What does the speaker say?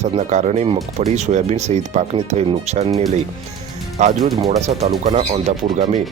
વરસાદના કારણે મગફળી, સોયાબીન સહિત પાકને થયેલ નુકસાનને લઈ આજરોજ મોડાસા તાલુકાના અંધાપુર ગામે.